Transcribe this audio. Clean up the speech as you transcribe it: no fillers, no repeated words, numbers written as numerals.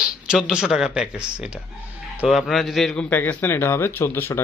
1400 টাকা প্যাকেজ এটা। তো আপনারা যদি এরকম প্যাকেজ নেন, এটা হবে 1400 টাকা।